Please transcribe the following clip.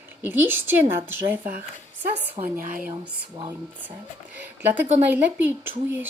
Liście na drzewach zasłaniają słońce, dlatego najlepiej czuje